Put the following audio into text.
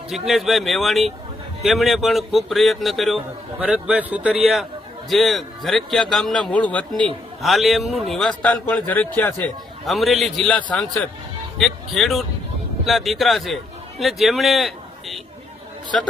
જિજ્ઞેશભાઈ મેવાણી, તેમણે પણ ખૂબ પ્રયત્ન કર્યો. ભરતભાઈ સુતરિયા, જે જરખિયા ગામના મૂળ વતની, હાલ એમનું નિવાસસ્થાન પણ જરખિયા છે, અમરેલી જિલ્લા સાંસદ, એક ખેડૂતના દીકરા છે અને જેમણે સતત